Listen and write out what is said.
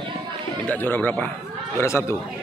Minta juara berapa? Juara 1.